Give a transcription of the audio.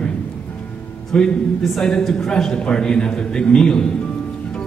So he decided to crash the party and have a big meal.